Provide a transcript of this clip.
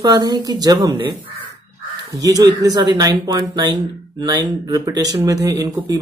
बात है कि जब हमने ये जो इतने सारे 9.99 रिपीटेशन में थे इनको पी।